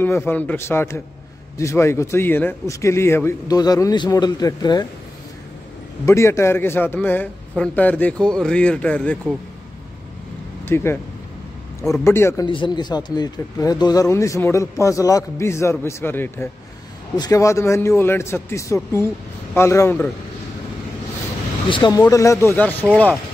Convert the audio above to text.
में farm track 60 जिस भाई को चाहिए ना उसके लिए है भाई। 2019 मॉडल ट्रैक्टर है, बढ़िया टायर के साथ में है। फ्रंट टायर देखो और रियर टायर देखो, ठीक है, और बढ़िया कंडीशन के साथ में ये ट्रैक्टर है। 2019 मॉडल, 5,20,000 रुपये इसका रेट है। उसके बाद में है new Holland 3602 allrounder, जिसका मॉडल है 2016।